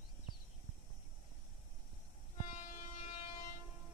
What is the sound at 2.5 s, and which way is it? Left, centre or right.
Train, left.